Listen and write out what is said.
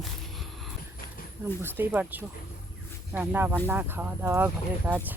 বুঝতেই পারছো, রান্না বান্না, খাওয়া দাওয়া, ঘরের কাজ।